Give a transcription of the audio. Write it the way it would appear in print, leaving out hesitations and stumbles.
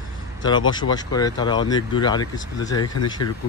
যারা বসবাস করে তারা অনেক দূরে আরেক স্কুলে যায়, এখানে সেরকম।